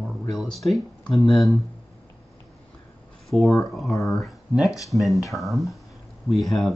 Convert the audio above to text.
More real estate. And then for our next minterm, we have